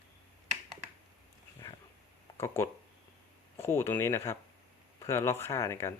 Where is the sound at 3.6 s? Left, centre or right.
Centre.